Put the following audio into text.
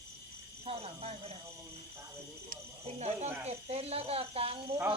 เข้าหลังบ้านก็ได้ อีกหน่อยต้องเก็บเต็นท์แล้วก็กางมุ้ง